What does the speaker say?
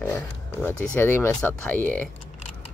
係啊，咁啊，只係啲咩實體嘢。